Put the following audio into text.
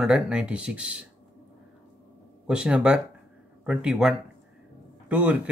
196. Question number 21. 2 இருக்குது.